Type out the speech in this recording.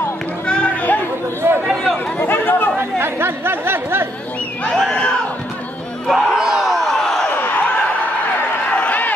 Dale, dale, dale, dale, dale.